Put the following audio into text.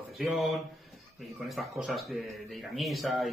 Procesión y con estas cosas de ir a misa.